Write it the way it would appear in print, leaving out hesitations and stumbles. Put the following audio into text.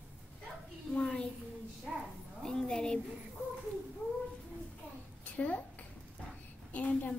My thing that I took, and I'm